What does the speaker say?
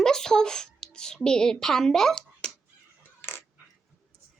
Soft bir pembe.